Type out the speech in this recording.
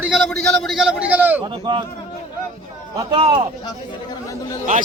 কত?